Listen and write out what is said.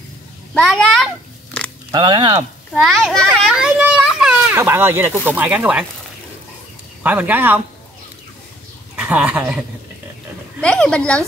Ba gắn. Phải ba gắn không? Phải, ba gắn. Các bạn ơi, vậy là cuối cùng ai gắn các bạn? Phải mình gắn không? Biết thì bình luận.